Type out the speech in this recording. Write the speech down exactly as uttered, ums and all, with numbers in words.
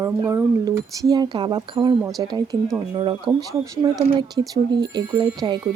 গরম গরম লুচি আর কাবাব খাওয়ার মজাটাই কিন্তু অন্যরকম। সবসময় তোমরা খিচুড়ি এগুলাই ট্রাই করি।